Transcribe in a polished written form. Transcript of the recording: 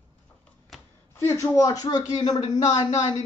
Future Watch rookie number to 999.